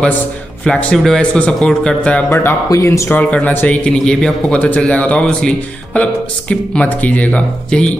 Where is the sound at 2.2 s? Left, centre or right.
Left.